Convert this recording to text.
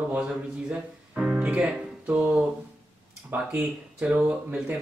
बहुत ज़रूरी चीज़ है, ठीक है। तो बाकी चलो मिलते हैं।